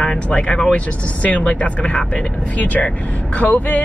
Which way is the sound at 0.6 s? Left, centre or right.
Left.